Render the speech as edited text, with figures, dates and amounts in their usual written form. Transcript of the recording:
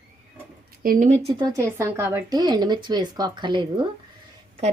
ఎండుమిర్చితో చేసాం కాబట్టి ఎండుమిర్చి వేసుకోక్కర్లేదు.